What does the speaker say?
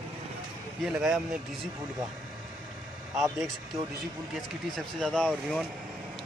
ये लगाया हमने डीजी फूल का, आप देख सकते हो डीजी फूल की एचकेटी सबसे ज़्यादा और रियोन।